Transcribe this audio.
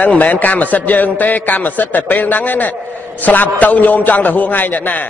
មិនមែនកម្មសិទ្ធិយើងទេ កម្មសិទ្ធិតែពេលហ្នឹងឯណា ស្លាប់ទៅញោមចង់ទៅហួងហែងអ្នកណា?